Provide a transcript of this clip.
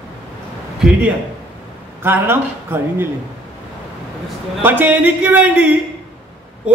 പേടിയാണ്, കാരണം കഴിഞ്ഞില്ലേ. പക്ഷെ എനിക്ക് വേണ്ടി.